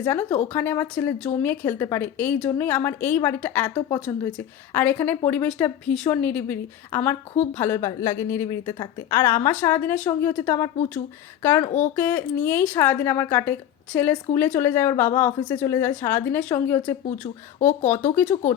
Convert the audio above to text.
জানো তো, ওখানে আমার ছেলে জমিয়ে খেলতে পারে, এই জন্যই আমার এই বাড়িটা এত পছন্দ হয়েছে। আর এখানে পরিবেশটা ভীষণ নিরিবিলি, আমার খুব ভালো লাগে নিরিবিলিতে থাকতে। আর আমার সারাদিনের সঙ্গী হচ্ছে তো আমার পুচু, কারণ ওকে নিয়েই সারাদিন আমার কাটে। ছেলে স্কুলে চলে যায়, ওর বাবা অফিসে চলে যায়, সারাদিনের সঙ্গী হচ্ছে পুচু। ও কত কিছু।